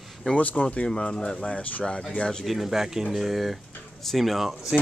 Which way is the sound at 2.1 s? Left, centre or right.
Centre.